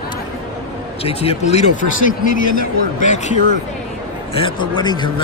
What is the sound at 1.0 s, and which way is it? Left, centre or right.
Speech, left.